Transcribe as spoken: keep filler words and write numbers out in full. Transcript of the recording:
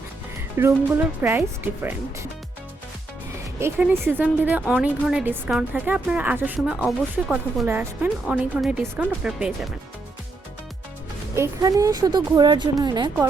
রুমগুলোর price different. এখানে season ভেদে অনেক ধরনের ডিসকাউন্ট থাকে। আপনারা আসার সময় অবশ্যই কথা বলে আসবেন, অনেক ধরনের ডিসকাউন্ট আপনারা পেয়ে যাবেন। এখানে শুধু ঘোরার জন্যই নয়।